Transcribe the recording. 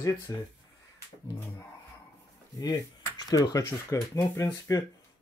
Позиции. И что я хочу сказать. Ну, в принципе,